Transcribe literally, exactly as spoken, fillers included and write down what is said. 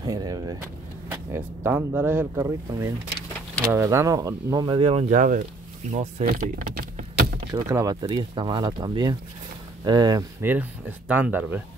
Mire, ve. Estándar es el carrito, miren. La verdad no, no me dieron llave. No sé si... Creo que la batería está mala también. Eh, miren, estándar, ve.